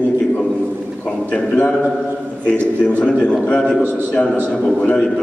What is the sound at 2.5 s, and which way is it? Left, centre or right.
A man's voice, left.